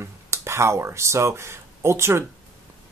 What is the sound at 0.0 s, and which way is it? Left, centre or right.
Speech, right.